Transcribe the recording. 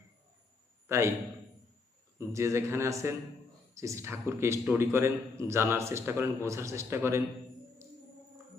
তাই যে যেখানে আছেন শ্রী শ্রী ঠাকুরকে স্টোরি করেন, জানার চেষ্টা করেন, বোঝার চেষ্টা করেন।